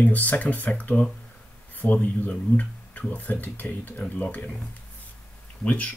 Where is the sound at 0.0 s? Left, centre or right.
Left.